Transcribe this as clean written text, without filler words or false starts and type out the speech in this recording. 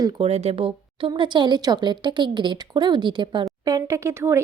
করে দেব। তোমরা চাইলে চকলেটটাকে গ্রেট করেও দিতে পারো। প্যানটাকে ধরে।